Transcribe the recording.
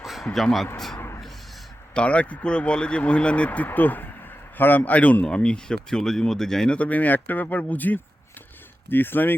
জামাত, তারা কি করে বলে যে মহিলা নেতৃত্ব হারাম? I don't know, আমি সব থিওলজির মধ্যে যাই না। তবে আমি একটা ব্যাপার বুঝি যে ইসলামিক